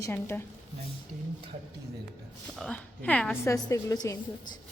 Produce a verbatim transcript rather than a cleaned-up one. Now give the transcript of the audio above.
Nineteen থার্টিজের এটা। হ্যাঁ, আস্তে আস্তে এগুলো চেঞ্জ হচ্ছে।